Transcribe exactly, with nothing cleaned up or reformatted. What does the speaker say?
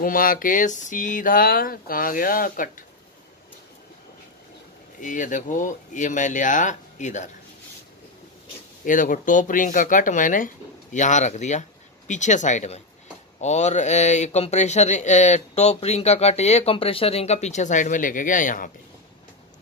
घुमा के सीधा कहाँ गया कट, ये देखो ये मैं लिया इधर, ये देखो टॉप रिंग का कट मैंने यहाँ रख दिया पीछे साइड में, और compressor top ring का कट ये कंप्रेसर रिंग का पीछे साइड में लेके गया यहाँ पे।